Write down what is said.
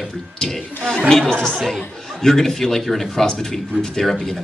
Every day. Needless to say, you're gonna feel like you're in a cross between group therapy and a